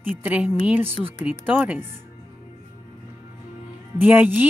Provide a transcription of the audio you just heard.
23,000 suscriptores. De allí